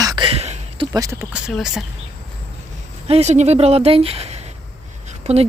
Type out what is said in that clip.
Так, тут, бачите, покосили все. А я сьогодні вибрала день. Понеділок.